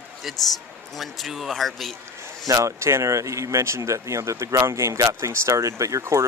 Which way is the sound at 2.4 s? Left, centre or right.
Right.